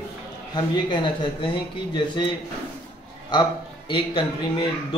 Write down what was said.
हम ये कहना चाहते हैं कि जैसे आप एक कंट्री में दो।